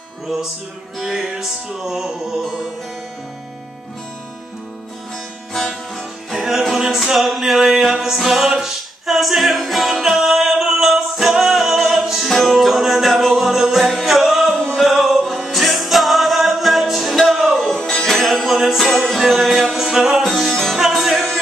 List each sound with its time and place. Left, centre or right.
0.3 s music: centre
5.5 s music: centre
6.3 s music: centre
17.6 s music: centre
20.4 s music: centre
20.7 s music: centre